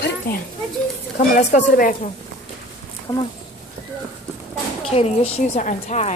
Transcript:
Put it down. Come on, let's go to the bathroom. Come on. Kaden, your shoes are untied.